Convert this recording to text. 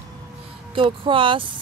Go across.